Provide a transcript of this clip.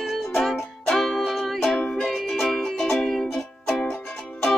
That I am free.